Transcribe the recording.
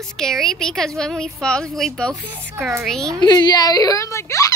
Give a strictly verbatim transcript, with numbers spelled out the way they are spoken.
Scary because when we fall, we both scream. Yeah, we were like, ah!